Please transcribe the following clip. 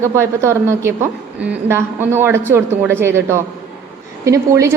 പോയപ്പോൾ തുറന്ന് നോക്കിയപ്പം ഇതാ ഒന്ന് ഉടച്ചു കൊടുത്തും കൂടെ ചെയ്തിട്ടോ. പിന്നെ പുളി.